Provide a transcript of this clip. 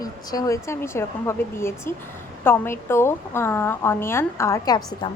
ইচ্ছে হয়েছে আমি সেরকমভাবে দিয়েছি। টমেটো, অনিয়ন আর ক্যাপসিকাম।